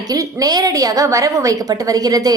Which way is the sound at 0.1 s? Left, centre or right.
Right.